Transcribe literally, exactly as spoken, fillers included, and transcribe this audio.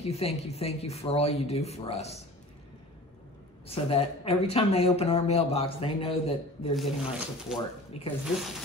You, thank you, thank you for all you do for us. So that every time they open our mailbox, they know that they're getting our support, because this